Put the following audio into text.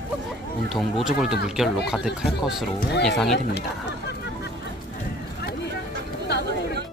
온통 rose gold 물결로 가득할 것으로 예상이 됩니다.